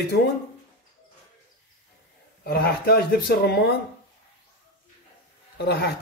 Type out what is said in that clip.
زيتون، راح احتاج دبس الرمان، راح.